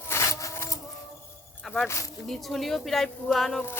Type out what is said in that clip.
আবার বিছুলিও প্রায় পুরানো।